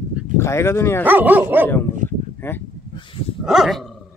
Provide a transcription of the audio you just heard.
खाएगा तो नहीं यार, जाऊंगा। हैं?